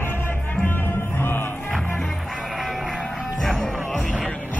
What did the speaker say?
Yeah, I'll be here in the.